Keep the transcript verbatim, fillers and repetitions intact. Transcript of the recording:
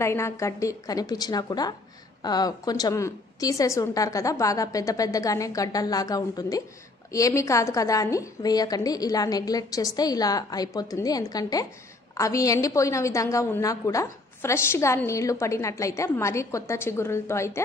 అయినా గడ్డి కనిపించినా కూడా కొంచెం తీసేసి ఉంటారు కదా, బాగా పెద్ద పెద్దగానే గడ్డల్లాగా ఉంటుంది. ఏమీ కాదు కదా అని వేయకండి. ఇలా నెగ్లెక్ట్ చేస్తే ఇలా అయిపోతుంది. ఎందుకంటే అవి ఎండిపోయిన విధంగా ఉన్నా కూడా ఫ్రెష్గా నీళ్లు పడినట్లయితే మరీ కొత్త చిగురులతో అయితే.